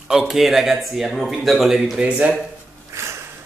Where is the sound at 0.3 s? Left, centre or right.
Centre.